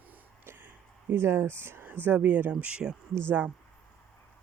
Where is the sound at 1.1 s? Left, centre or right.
Right; by 3.0 s centre.